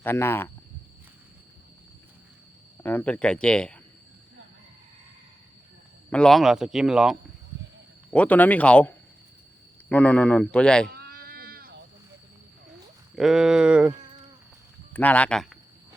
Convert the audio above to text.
ด้านหน้า อันนั้นเป็นไก่แจ้ มันร้องเหรอตะกี้มันร้อง โอ้ตัวนั้นมีเขานนนนนตัวใหญ่ เออ น่ารักอ่ะ